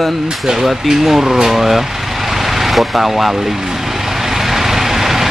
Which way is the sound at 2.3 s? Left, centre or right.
Centre.